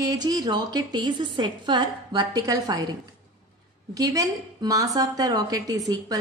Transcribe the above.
Kg rocket is set for vertical firing. Given mass of the rocket is equal